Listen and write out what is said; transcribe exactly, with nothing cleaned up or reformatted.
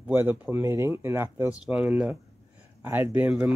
Weather permitting, and I feel strong enough. I had been removed.